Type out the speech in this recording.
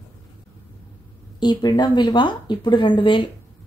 ఈ పిండం విలువ ఇప్పుడు 2000.